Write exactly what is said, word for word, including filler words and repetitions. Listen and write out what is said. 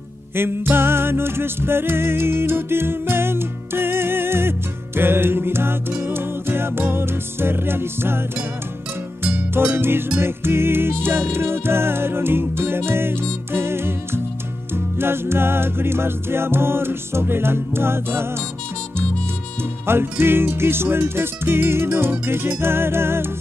En vano yo esperé inútilmente que el milagro de amor se realizara. Por mis mejillas rodaron inclementes las lágrimas de amor sobre la almohada. Al fin quiso el destino que llegaras.